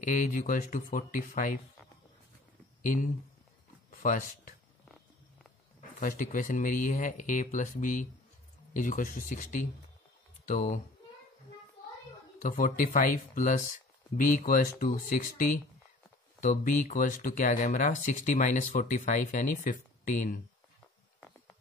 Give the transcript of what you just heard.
A is equals to 45 in first equation मेरी ये है, a plus b is equals to 60, तो 45 plus b equals to 60, तो b equals to क्या आ गया मेरा 60 माइनस 45 यानी 15।